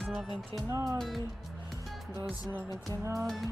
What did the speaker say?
99, 12,99.